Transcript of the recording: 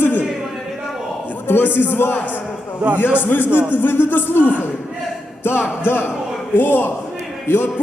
Хтось із вас. Я ж ви не дослухали. Так, да. О, і от.